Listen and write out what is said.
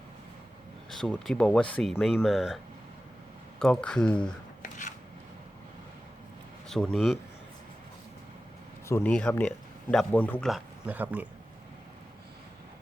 สูตรที่บอกว่า 4 ไม่มา ก็คือ สูตรนี้ สูตรนี้ครับเนี่ย ดับบนทุกหลักนะครับเนี่ย